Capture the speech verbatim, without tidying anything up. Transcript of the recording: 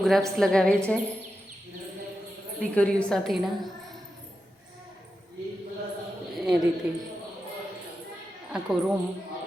Photographs લગાવે છે દીકરીઓ સાથેના. એ રીતે આખો રૂમ.